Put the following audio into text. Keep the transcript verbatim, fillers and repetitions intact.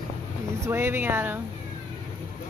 He's waving at him.